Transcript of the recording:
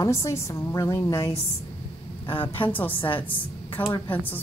Honestly, some really nice pencil sets, colored pencils.